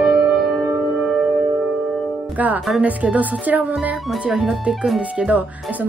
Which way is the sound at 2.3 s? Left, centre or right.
Right.